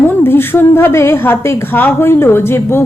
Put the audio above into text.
এমন ভীষণভাবে হাতে ঘা হইল যে।